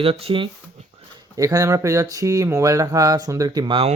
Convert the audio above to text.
যাচ্ছি। এখানে আমরা পেয়ে যাচ্ছি মোবাইল রাখা সুন্দর একটি মাউন্ট।